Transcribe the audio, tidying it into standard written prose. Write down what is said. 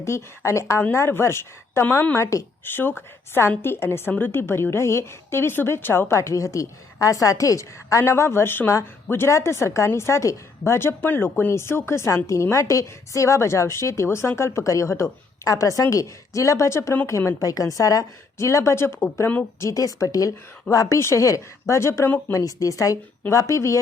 હતી અને આવનાર વર્ષ તમામ માટે સુખ, શાંતિ અને સમૃદ્ધિ ભર્યું રહે તેવી શુભેચ્છાઓ પાઠવી હતી. આ સાથે જ આ નવા વર્ષમાં ગુજરાત સરકારની સાથે ભાજપ પણ લોકોની સુખ શાંતિની માટે સેવા બજાવશે તેવો સંકલ્પ કર્યો હતો. આ પ્રસંગે જિલ્લા ભાજપ પ્રમુખ હેમંતભાઈ કંસારા, જિલ્લા ભાજપ ઉપપ્રમુખ જીતેશ પટેલ, વાપી શહેર ભાજપ પ્રમુખ મનીષ દેસાઈ, વાપી.